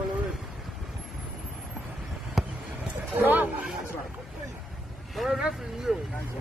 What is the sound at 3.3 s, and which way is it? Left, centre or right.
Speech, centre.